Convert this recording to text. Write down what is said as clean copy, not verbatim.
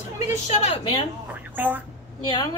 Tell me to shut up, man. Yeah, I'm